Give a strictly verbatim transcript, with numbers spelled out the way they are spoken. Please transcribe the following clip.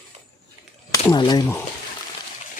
Malay mo.